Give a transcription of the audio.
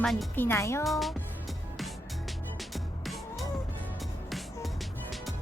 입히나요?